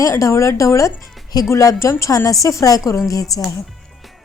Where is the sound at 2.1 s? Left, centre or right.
Left.